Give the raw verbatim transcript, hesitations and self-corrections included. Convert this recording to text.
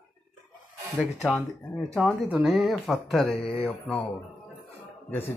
देखिए चांदी, चांदी तो नहीं है, पत्थर है ये अपना, जैसे।